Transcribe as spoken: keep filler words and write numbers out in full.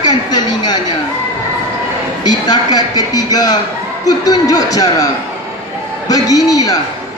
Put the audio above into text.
Telinganya. Di takat ketiga, ku tunjuk cara. Beginilah.